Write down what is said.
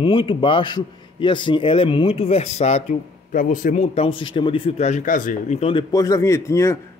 Muito baixo e assim, ela é muito versátil para você montar um sistema de filtragem caseiro. Então depois da vinhetinha,